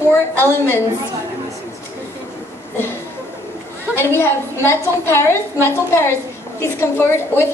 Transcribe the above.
Four Elements. And we have Maton Paris. Maton Paris, please come forward with